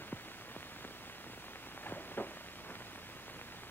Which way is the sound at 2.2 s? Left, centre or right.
Left.